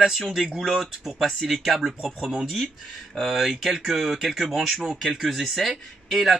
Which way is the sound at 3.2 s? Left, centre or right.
Centre.